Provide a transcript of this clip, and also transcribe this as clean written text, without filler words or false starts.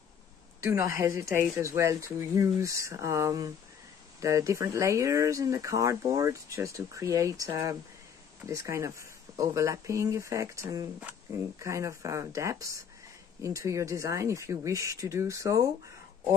Do not hesitate as well to use the different layers in the cardboard just to create this kind of overlapping effect and kind of depth into your design if you wish to do so.